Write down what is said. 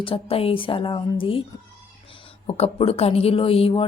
చెత్త వేసి అలా ఉంది. ఒకప్పుడు కనిగిరిలో ఈ.